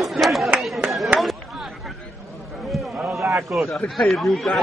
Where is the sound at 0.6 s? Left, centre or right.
Centre.